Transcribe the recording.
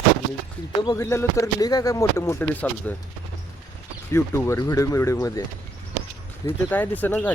आणि तिथं बघितलेलं तर लय काय काय मोठं मोठं दिसालतं यूट्यूबवर व्हिडिओमध्ये. इथं काय दिसेना झालं.